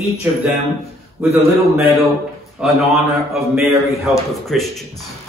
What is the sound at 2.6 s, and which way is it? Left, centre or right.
A man's voice, centre.